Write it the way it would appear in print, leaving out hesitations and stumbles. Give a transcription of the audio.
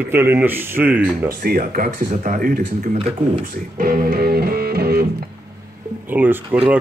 Teline siinä. Sija 296. Olisiko?